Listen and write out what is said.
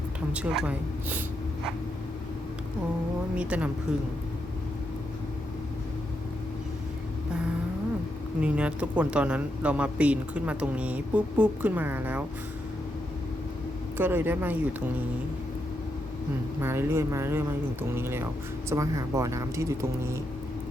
ทำเชือกไว้ โอ้มีแต่น้ำผึ้ง ป้า นี่นะทุกคนตอนนั้นเรามาปีนขึ้นมาตรงนี้ ปุ๊บปุ๊บขึ้นมาแล้ว ก็เลยได้มาอยู่ตรงนี้ มาเรื่อยๆมาเรื่อยๆมาถึงตรงนี้แล้ว จะมาหาบ่อน้ำที่อยู่ตรงนี้